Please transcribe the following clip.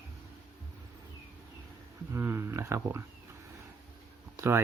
นะครับผม ไตร